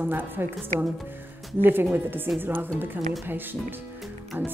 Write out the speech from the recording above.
On that, focused on living with the disease rather than becoming a patient. And